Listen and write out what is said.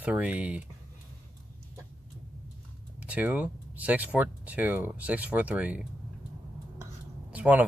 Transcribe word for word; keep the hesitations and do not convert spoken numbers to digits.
Three. Two? Six four two. Six four three. It's one of.